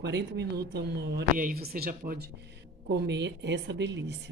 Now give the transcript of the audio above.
40 minutos a uma hora, e aí você já pode comer essa delícia.